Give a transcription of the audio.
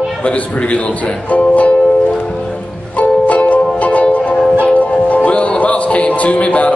But it's a pretty good little tune. Well, the boss came to me about a